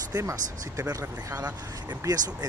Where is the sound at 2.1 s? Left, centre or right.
Right.